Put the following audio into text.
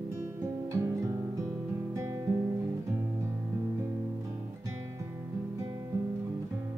(no speech)